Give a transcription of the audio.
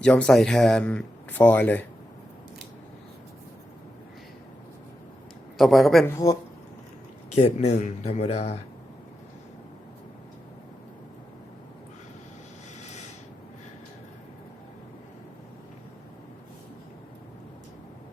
ยอมใส่แทนฟอยล์เลย ต่อไปก็เป็นพวก เกรดหนึ่งธรรมดา